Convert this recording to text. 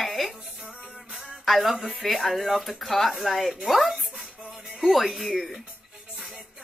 I love the fit, I love the cut. Like, what? Who are you?